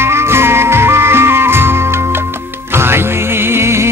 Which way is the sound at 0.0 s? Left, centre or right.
Right.